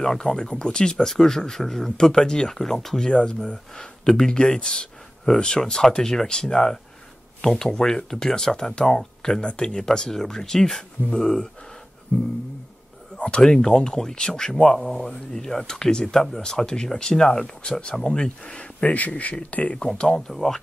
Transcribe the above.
Dans le camp des complotistes, parce que je ne peux pas dire que l'enthousiasme de Bill Gates sur une stratégie vaccinale dont on voyait depuis un certain temps qu'elle n'atteignait pas ses objectifs, me entraînait une grande conviction chez moi. Alors, il y a toutes les étapes de la stratégie vaccinale, donc ça m'ennuie. Mais j'ai été content de voir.